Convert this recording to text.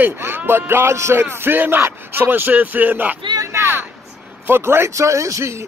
But God said, fear not. Someone say, fear not. Fear not. For greater is he.